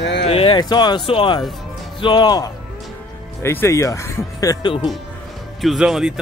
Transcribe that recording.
É, só. É isso aí, ó. O tiozão ali.